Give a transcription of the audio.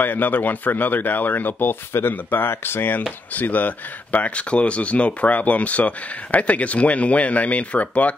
Buy another one for another dollar and they'll both fit in the box, and see the box closes no problem. So I think it's win-win. I mean, for a buck,